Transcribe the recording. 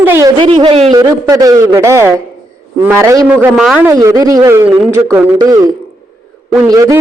எதிரிகள் இருப்பதை விட மறைமுகமான எதிரிகள் நின்று கொண்டு உன்.